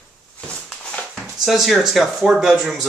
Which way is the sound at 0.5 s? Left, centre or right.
Centre.